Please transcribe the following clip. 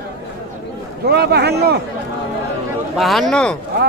জোড়া 52। 52।